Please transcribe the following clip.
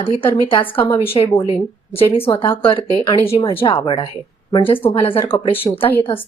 आधी तर मी त्याच कामाविषयी बोलेन जे मी स्वतः करते आणि जी माझी आवड आहे. म्हणजेच तुम्हाला जर कपडे शिवता येत असतील.